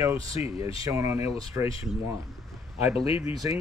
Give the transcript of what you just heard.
as shown on illustration 1. I believe these